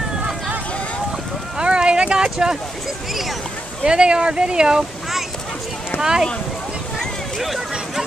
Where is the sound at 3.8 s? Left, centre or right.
Centre.